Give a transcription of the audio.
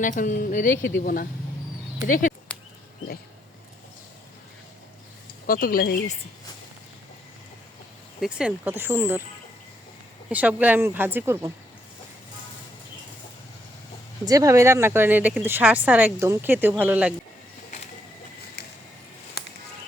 এখন রেখে দিব না, রেখে দেখ কতগুলো হয়ে গেছে, দেখছেন কত সুন্দর। এসবগুলো আমি ভাজি করব। যেভাবে রান্না করেন এটা কিন্তু সার সার একদম খেতেও ভালো লাগবে।